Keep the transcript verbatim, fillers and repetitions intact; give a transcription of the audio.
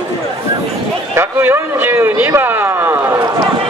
ひゃくよんじゅうにばん。